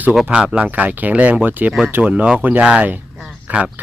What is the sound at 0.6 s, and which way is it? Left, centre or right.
Speech, right.